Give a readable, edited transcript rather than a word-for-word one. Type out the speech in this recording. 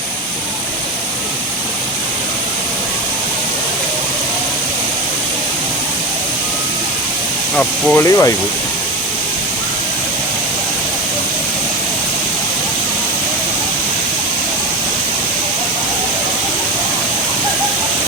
അപ്പൊളി vibe.